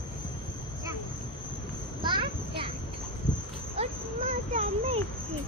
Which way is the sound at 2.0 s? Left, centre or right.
Centre.